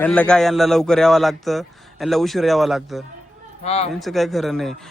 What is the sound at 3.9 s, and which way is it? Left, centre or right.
Speech, centre.